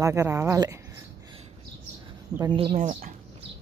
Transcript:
అలాగ రావాలి బండ్ల మీద.